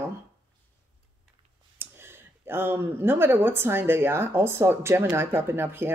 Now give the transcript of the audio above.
No matter what sign they are, also Gemini popping up here.